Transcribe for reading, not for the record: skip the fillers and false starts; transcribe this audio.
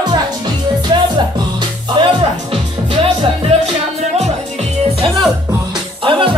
Right, step left, step right, step left, step right, and out, and.